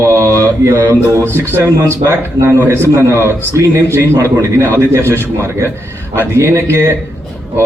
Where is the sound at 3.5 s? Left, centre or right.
Right.